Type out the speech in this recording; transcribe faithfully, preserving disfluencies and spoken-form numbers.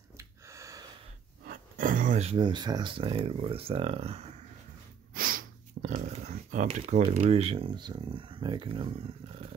I've always been fascinated with uh, uh, optical illusions and making them uh,